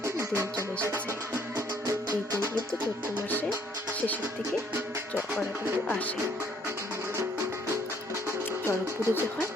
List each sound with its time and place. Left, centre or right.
0.0 s music: right
9.0 s speech: right